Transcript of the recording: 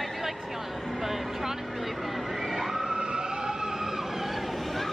I do like Tiana's, but Tron is really fun.